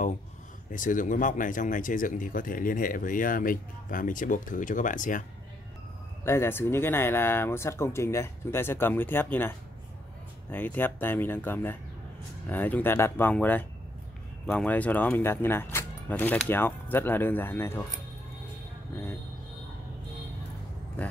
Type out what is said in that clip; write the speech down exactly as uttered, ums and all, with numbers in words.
Để sử dụng cái móc này trong ngành xây dựng thì có thể liên hệ với mình và mình sẽ buộc thử cho các bạn xem. Đây, giả sử như cái này là một sắt công trình đây, chúng ta sẽ cầm cái thép như này. Đấy, cái thép tay mình đang cầm đây. Đấy, chúng ta đặt vòng vào đây, vòng vào đây, sau đó mình đặt như này và chúng ta kéo, rất là đơn giản này thôi. Đấy. Đây.